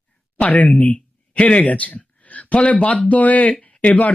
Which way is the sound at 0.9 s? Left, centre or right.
Left.